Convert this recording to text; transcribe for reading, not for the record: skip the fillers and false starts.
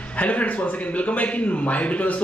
Hello friends, once again welcome back in my YouTube channel.